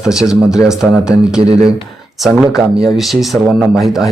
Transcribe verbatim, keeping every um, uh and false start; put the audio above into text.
तसेच मंत्री असताना त्यांनी केलेले चांगलं काम याविषयी सर्वांना माहीत आहे.